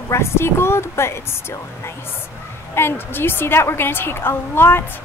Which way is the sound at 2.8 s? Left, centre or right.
Left.